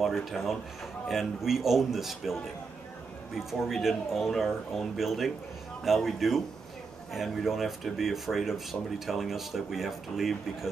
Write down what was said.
Watertown, and we own this building. Before we didn't own our own building, now we do, and we don't have to be afraid of somebody telling us that we have to leave because